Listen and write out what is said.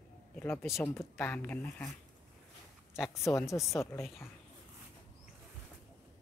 เดี๋ยวเราไปชมพุตานกันนะคะ จากสวนสดๆเลยค่ะ